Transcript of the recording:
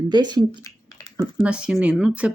10 насінин. Ну, це